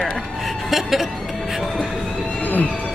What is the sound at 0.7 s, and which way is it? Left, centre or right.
Music, centre.